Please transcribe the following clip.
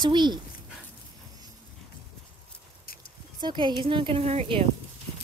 Sweet. It's okay, he's not gonna hurt you.